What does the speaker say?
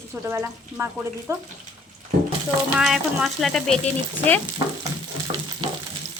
ছোটোবেলা মা করে দিত। তো মা এখন মশলাটা বেটে নিচ্ছে।